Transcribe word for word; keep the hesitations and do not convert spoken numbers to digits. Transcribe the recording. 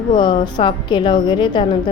साफ केला वगैरे. त्यानंतर.